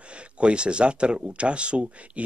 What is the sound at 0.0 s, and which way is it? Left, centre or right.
A man's voice, right.